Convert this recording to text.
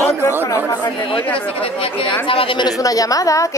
Sí, pero sí que decía que echaba de menos una llamada, que